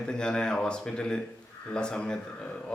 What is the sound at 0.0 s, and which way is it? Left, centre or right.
A man's voice, centre.